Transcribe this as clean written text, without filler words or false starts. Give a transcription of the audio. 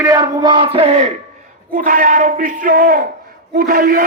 Nuclear বোমা আছে? কোথায় আরব বিশ্ব? কোথায়?